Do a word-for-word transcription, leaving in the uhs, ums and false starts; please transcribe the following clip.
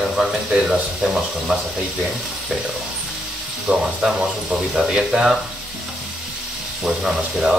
Normalmente los hacemos con más aceite, pero como estamos un poquito a dieta, pues no nos queda.